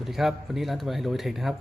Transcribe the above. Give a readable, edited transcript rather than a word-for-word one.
วัสดีครับ วันนี้ร้านตะวันไฮโลเทคนะครับ